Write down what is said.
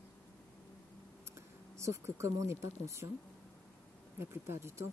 Sauf que comme on n'est pas conscient, la plupart du temps,